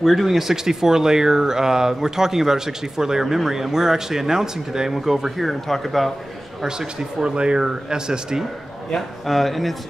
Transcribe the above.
We're doing a 64-layer, we're talking about our 64-layer memory, and we're actually announcing today, and we'll go over here and talk about our 64-layer SSD. And it's